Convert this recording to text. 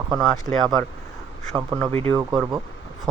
কখনো আসলে আবার সম্পূর্ণ ভিডিও করব।